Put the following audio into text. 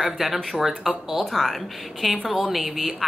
Of denim shorts of all time came from Old Navy.